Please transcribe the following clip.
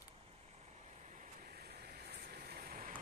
(no speech)